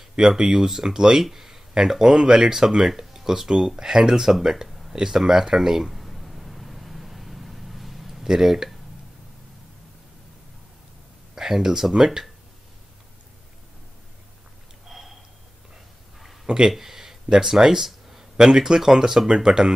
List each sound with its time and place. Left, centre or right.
0.2 s speech: right
0.5 s speech: centre
4.1 s speech: centre
4.6 s a sound: centre
4.9 s speech: centre
5.9 s vehicle: centre
8.3 s speech: centre
11.3 s speech: centre
14.9 s a sound: centre
16.4 s a sound: centre
17.3 s speech: centre